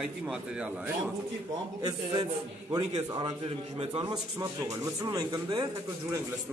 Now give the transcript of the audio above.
Փայտի մատերիալ է, էլի ոնց։ Էս սենց, որ ինքը էս արանքները մի քիչ մեծանում է, սկսում է թողել։ Մտցնում ենք այնտեղ, հետո ջուր ենք լցնում։